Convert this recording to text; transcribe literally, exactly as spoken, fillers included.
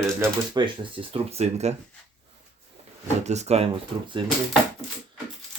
Для безпечності струбцинка. Затискаємо струбцинкою.